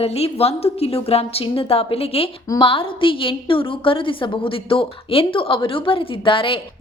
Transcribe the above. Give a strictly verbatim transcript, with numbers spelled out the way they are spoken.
ಒಂದು ಕಿಲೋಗ್ರಾಂ ಚಿನ್ನದ ಬೆಲೆಗೆ ಮಾರುತಿ ಎಂಟುನೂರು ಖರೀದಿಸಬಹುದಿತ್ತು ಎಂದು ಅವರು ಬರೆದಿದ್ದಾರೆ.